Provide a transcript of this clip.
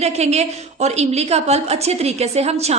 रखेंगे और इमली का पल्प अच्छे तरीके से हम छान।